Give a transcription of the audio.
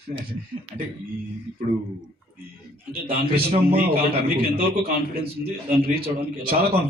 అంటే ఇప్పుడు ఈ అంటే దాని మీద కృష్ణమ్మ ఒకటి అనుకుంటున్నాను. మీకు ఎంతవరకు కాన్ఫిడెన్స్ ఉంది దాన్ని రీచ్ అవడానికి ఎలా? చాలా.